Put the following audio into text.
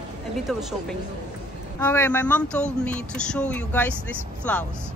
A bit of a shopping. Okay, my mom told me to show you guys these flowers.